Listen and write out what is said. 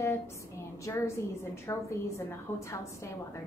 And jerseys and trophies and the hotel stay while they're